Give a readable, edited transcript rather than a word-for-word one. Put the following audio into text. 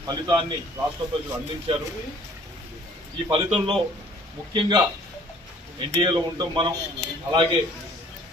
ఫలితాన్ని రాష్ట్ర ప్రజలు అందించారు. ఈ ఫలితంలో ముఖ్యంగా ఎన్డీఏలో ఉంటాం మనం, అలాగే.